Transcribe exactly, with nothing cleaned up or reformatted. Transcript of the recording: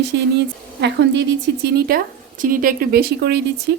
মিশিয়ে নিয়েছি। এখন দিয়ে দিচ্ছি চিনিটা। চিনিটা একটু বেশি করেই দিচ্ছি।